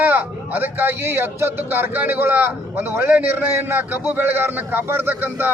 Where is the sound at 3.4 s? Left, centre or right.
Right.